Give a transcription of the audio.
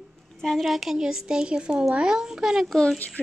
Sandra, can you stay here for a while? I'm gonna go to